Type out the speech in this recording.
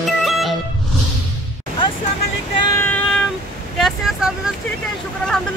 अस्सलाम वालेकुम, कैसे हैं सब? ठीक है, शुक्र।